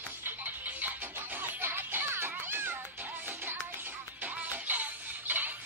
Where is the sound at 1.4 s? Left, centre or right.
Right.